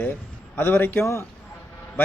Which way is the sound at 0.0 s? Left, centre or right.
Left.